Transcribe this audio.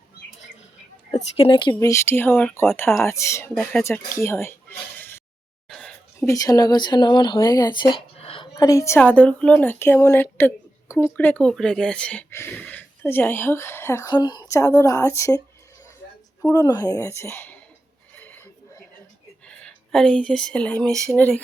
আজকে নাকি বৃষ্টি হওয়ার কথা আছে, দেখা যাক কি হয়। বিছানা গোছানো আমার হয়ে গেছে। আর এই চাদরগুলো না কেমন একটা কুঁকড়ে কুঁকড়ে গেছে। তো যাই হোক, এখন চাদর আছে, পুরনো হয়ে গেছে। আর এই যে সেলাই মেশিনের।